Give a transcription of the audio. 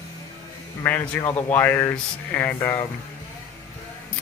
Managing all the wires and